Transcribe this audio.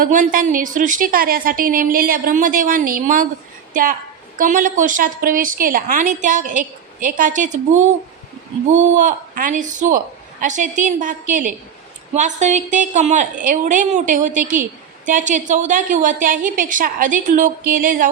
भगवंतांनी सृष्टिकार्यासाठी नेमलेल्या ब्रह्मदेवांनी मग त्या कमलकोशात प्रवेश केला आणि त्या एकाचेच भू, भुव आणि स्व असे तीन भाग केले. वास्तविक ते कमळ एवढे मोठे होते की त्याचे 14 किंवा त्याहीपेक्षा अधिक लोक केले जाऊ.